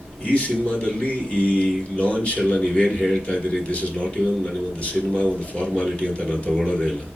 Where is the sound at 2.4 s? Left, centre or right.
Centre.